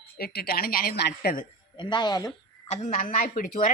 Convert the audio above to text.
ഇട്ടിട്ടാണ് ഞാനിത് നട്ടത്. എന്തായാലും അത് നന്നായി പിടിച്ചു.